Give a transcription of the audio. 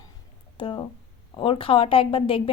তো ওর খাওয়াটা একবার দেখবেন।